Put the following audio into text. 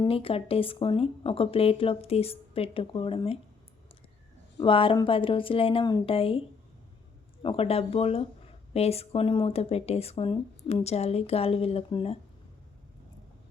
అన్నీ కట్టేసుకొని ఒక ప్లేట్లోకి తీసి పెట్టుకోవడమే. వారం 10 రోజులైనా ఉంటాయి. ఒక డబ్బాలో వేసుకొని మూత పెట్టేసుకొని ఉంచాలి, గాలి వెళ్ళకుండా.